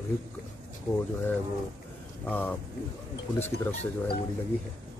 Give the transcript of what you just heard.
अभियुक्त को जो है वो पुलिस की तरफ से जो है गोली लगी है।